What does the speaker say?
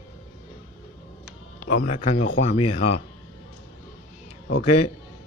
我们来看看画面哈。OK。